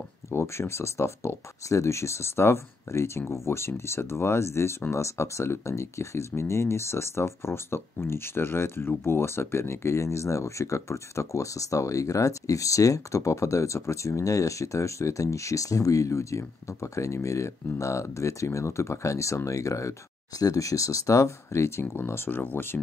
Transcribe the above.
В общем, состав топ. Следующий состав, рейтинг 82. Здесь у нас абсолютно никаких изменений. Состав просто уничтожает любого соперника. Я не знаю вообще, как против такого состава играть. И все, кто попадаются против меня, я считаю, что это несчастливые люди. Ну, по крайней мере, на 2-3 минуты, пока они со мной играют. Следующий состав, рейтинг у нас уже 8.